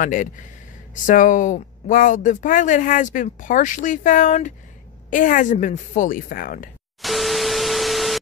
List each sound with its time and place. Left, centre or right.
0.0 s speech: left
7.0 s static: centre